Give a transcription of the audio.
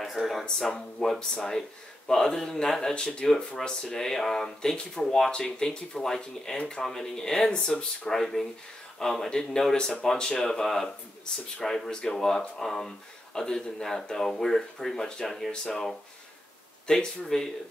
I heard on some website. But other than that, that should do it for us today. Thank you for watching. Thank you for liking and commenting and subscribing. I did notice a bunch of subscribers go up. Other than that, though, we're pretty much done here. So thanks for